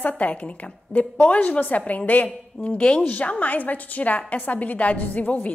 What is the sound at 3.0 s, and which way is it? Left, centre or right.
A woman's voice, left.